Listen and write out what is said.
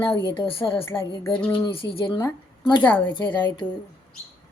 બનાવીએ તો સરસ લાગે. ગરમીની સિઝનમાં મજા આવે છે રાયતું.